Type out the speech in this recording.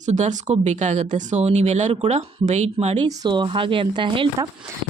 ಸುಧಾರಿಸ್ಕೋಬೇಕಾಗತ್ತೆ. So ನೀವೆಲ್ಲರೂ ಕೂಡ weight ಮಾಡಿ. ಸೊ ಹಾಗೆ ಅಂತ ಹೇಳ್ತಾ.